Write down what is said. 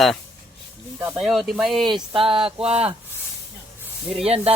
Bingka tayo ti mais, ta kua. Merienda.